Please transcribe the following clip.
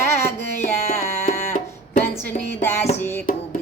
ગયા. કંસની દાસી ખૂબ.